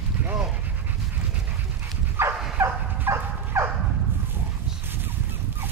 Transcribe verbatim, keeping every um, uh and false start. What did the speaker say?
No.